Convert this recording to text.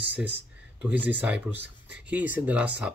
Says to his disciples. He is in the Last Supper.